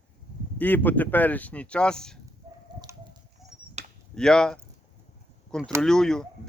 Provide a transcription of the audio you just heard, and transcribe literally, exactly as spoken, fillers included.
І по теперішній час я контролюю.